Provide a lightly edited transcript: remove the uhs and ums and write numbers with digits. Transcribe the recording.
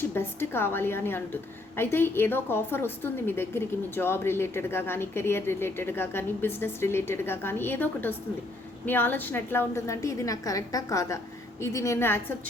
Best కావాలి అని అంటుంది. అయితే ఏదో ఒక ఆఫర్ వస్తుంది మీ దగ్గరికి, మీ జాబ్ రిలేటెడ్గా కానీ, కెరియర్ రిలేటెడ్గా కానీ, బిజినెస్ రిలేటెడ్గా కానీ ఏదో ఒకటి వస్తుంది. మీ ఆలోచన ఎట్లా ఉంటుందంటే, ఇది నాకు కరెక్టా కాదా, ఇది నేను యాక్సెప్ట్.